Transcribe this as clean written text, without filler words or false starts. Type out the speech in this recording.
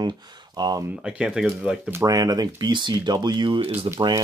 I can't think of like the brand. I think BCW is the brand.